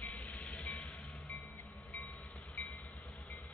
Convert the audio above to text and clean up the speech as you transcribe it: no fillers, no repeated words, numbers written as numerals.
(no speech)